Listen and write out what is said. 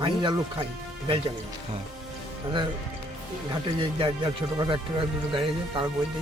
5000 লোক খায় বেলচা। তাদের ঘাটে যে যার যার ছোটোখাটো একটা দুটো দাঁড়িয়েছে, তারা বলছে।